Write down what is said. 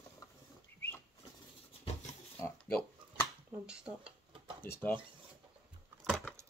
Alright, go. I'm stuck. You stuck?